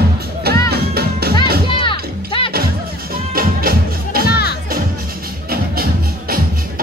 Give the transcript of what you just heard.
Katia! Katia! Sono là!